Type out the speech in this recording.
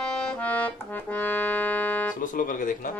Slow slow करके देखना।